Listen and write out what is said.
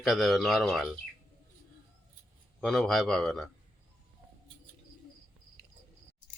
দেবে নর্মাল, কোনো ভয় পাবে না।